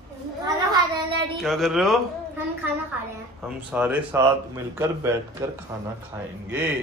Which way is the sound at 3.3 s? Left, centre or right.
Centre.